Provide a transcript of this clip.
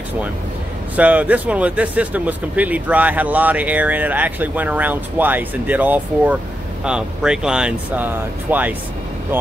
One. So this system was completely dry, had a lot of air in it. I actually went around twice and did all four brake lines twice.